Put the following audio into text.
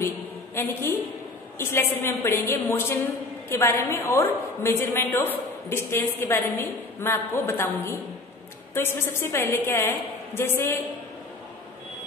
यानी कि इस लेसन में हम पढ़ेंगे मोशन के बारे में और measurement of distance के बारे में मैं आपको बताऊंगी। तो इसमें सबसे पहले क्या है, जैसे।